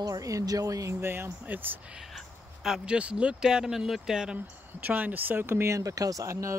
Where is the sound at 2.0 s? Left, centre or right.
Centre.